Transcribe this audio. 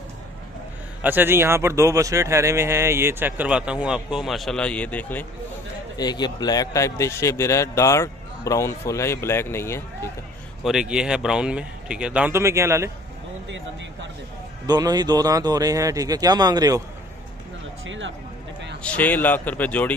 अच्छा जी, यहाँ पर दो बछड़े ठहरे हुए हैं, ये चेक करवाता हूँ आपको। माशाल्लाह, ये देख लें, एक ये black type shape दे रहा है, dark brown full है, ये ब्लैक नहीं है, ठीक है। और एक ये है ब्राउन में, ठीक है। दांतों में क्या लाले? दोनों ही दो दांत हो रहे हैं, ठीक है। क्या मांग रहे हो? 6 लाख रुपए जोड़ी।